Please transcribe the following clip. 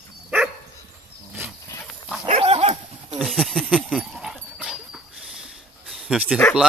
Heeft hij een.